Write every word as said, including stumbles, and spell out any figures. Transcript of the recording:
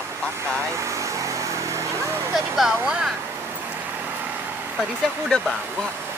Aku pakai. Emang nggak dibawa? Tadi sih aku udah bawa.